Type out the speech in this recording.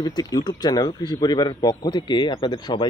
ভিত্তিক YouTube channel কৃষি পরিবারের পক্ষ থেকে আপনাদের সবাই।